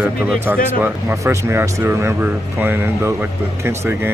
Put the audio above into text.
At the left tackle spot. My freshman year, I still remember playing in the Kent State game.